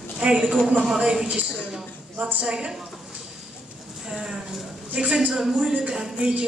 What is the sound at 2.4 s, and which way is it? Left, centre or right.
Speech, right.